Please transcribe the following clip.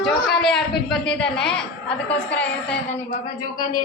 ಜೋಕಾಲಿ ಆಡ್ಬಿಟ್ಟು ಬಂದಿದ್ದಾನೆ, ಅದಕ್ಕೋಸ್ಕರ ಹೇಳ್ತಾ ಇದ್ದಾನೆ ಇವಾಗ ಜೋಕಾಲಿ.